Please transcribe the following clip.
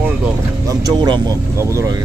오늘도 남쪽으로 한번 가보도록 하겠습니다.